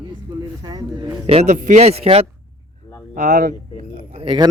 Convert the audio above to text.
এখানে তো পেঁয়াজ খেত, আর এখানে।